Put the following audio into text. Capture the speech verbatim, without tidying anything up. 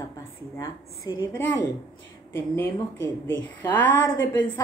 Capacidad cerebral. Tenemos que dejar de pensar.